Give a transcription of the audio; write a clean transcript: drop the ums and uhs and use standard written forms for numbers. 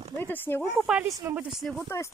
Мы тут в снегу купались, но мы тут в снегу, то есть.